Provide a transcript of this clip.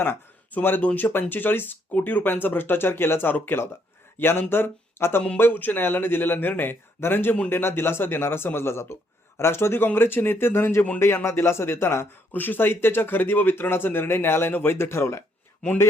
सुमारे 245 कोटी रुपयांचा भ्रष्टाचार केल्याचा आरोप केला होता. यानंतर आता मुंबई उच्च न्यायालयाने दिलेला निर्णय धनंजय मुंडेंना दिलासा देणारा समजला जातो. राष्ट्रवादी काँग्रेसचे नेते धनंजय मुंडे यांना दिलासा देताना कृषी साहित्याच्या खरेदी व वितरणाचा निर्णय न्यायालयानं वैध ठरवलाय. मुंडे.